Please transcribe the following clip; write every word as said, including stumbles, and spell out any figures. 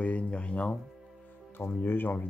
Ni rien. Tant mieux, j'ai envie.